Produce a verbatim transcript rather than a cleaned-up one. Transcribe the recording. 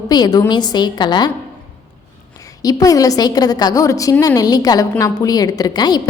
உப்பு எதுவுமே சேர்க்கலை. இப்போ இதில் சேர்க்குறதுக்காக ஒரு சின்ன நெல்லிக்காய் அளவுக்கு நான் புளி எடுத்திருக்கேன். இப்போ.